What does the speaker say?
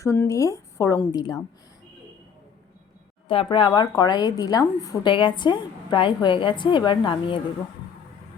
রসুন দিয়ে ফোড়ন দিলাম। তারপরে আবার কড়াইয়ে দিলাম, ফুটে গেছে, প্রায় হয়ে গেছে, এবার নামিয়ে দেব।